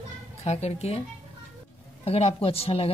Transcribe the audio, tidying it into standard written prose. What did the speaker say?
खा करके। अगर आपको अच्छा लगा।